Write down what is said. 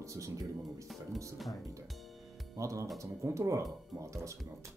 通信距離も伸びてたりもするみたいな。まあ、あとなんかそのコントローラーも新しくなっ